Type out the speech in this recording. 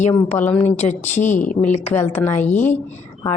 బియ్యం పొలం నుంచి వచ్చి మిల్లుకి వెళ్తున్నాయి.